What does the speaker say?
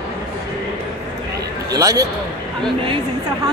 You like it? Amazing. So how